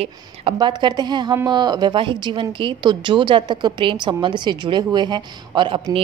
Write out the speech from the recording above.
अब बात करते हैं हम वैवाहिक जीवन की। तो जो जातक प्रेम संबंध से जुड़े हुए हैं और अपने